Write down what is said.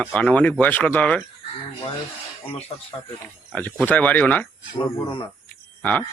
আনুমানিক বয়স কত হবে? বয়স 59-60 এরকম। আচ্ছা, কোথায় বাড়ি ওনার? বড় না। হ্যাঁ।